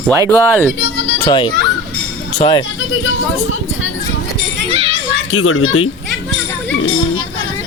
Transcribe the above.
White ball, 6 6। কি করবি তুই?